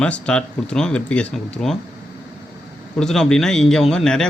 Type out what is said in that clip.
Start கொடுத்துருவோம், verification கொடுத்துருவோம். கொடுத்துட்டோம் அப்படின்னா இங்கே அவங்க நிறையா.